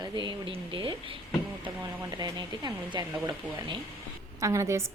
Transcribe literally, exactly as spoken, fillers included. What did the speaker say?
ഇവിടെ ഉണ്ട്. ഈ മൂത്ത മോനെ കൊണ്ടുവരാനായിട്ട് ഞങ്ങളും ചേട്ടന്റെ കൂടെ പോവാണേ. അങ്ങനെ.